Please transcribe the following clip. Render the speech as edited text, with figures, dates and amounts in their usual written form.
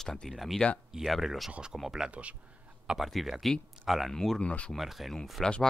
Constantine la mira y abre los ojos como platos. A partir de aquí, Alan Moore nos sumerge en un flashback.